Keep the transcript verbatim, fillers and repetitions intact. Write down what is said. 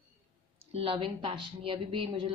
Loving passion, ये अभी भी मुझे।